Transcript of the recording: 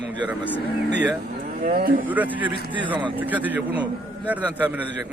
Bunun veremesini. Niye? Çünkü üretici bittiği zaman tüketici bunu nereden temin edecek?